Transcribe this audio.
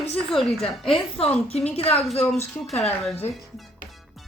Bir şey söyleyeceğim. En son kiminki daha güzel olmuş, kim karar verecek?